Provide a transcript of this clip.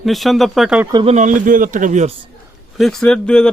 নিঃসন্দেহে আপনারা কালেক্ট করবেন। অনলি 2000 টাকা viewers, fixed rate 2000।